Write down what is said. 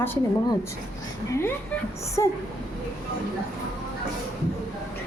আসেনি মনে হচ্ছে। আসছে।